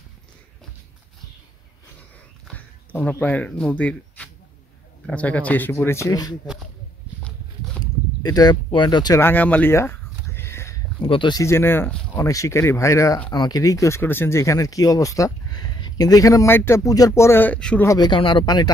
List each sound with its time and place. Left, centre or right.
2.5 s speech: left
7.8 s a sound: left
9.2 s speech: left
9.7 s a sound: left
11.0 s speech: left
11.4 s speech: left
12.2 s speech: left
13.3 s speech: left
14.0 s speech: left
14.4 s speech: left
15.6 s a sound: left
16.4 s speech: left
16.8 s speech: left
17.9 s speech: left